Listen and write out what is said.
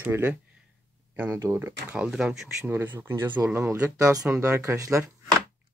Şöyle yana doğru kaldıralım çünkü şimdi oraya sokunca zorlama olacak. Daha sonra da arkadaşlar.